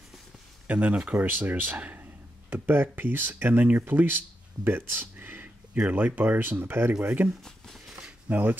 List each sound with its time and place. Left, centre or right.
0.7 s speech: right
2.5 s speech: right
4.6 s a sound: right
5.8 s speech: right
7.4 s a sound: centre
8.3 s speech: right